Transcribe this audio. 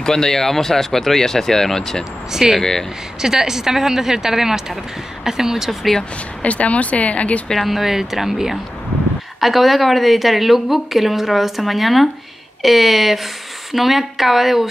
Cuando llegamos a las 4 ya se hacía de noche. Sí. O sea que se está empezando a hacer tarde más tarde. Hace mucho frío. Estamos aquí esperando el tranvía. Acabo de acabar de editar el lookbook, que lo hemos grabado esta mañana. No me acaba de gustar.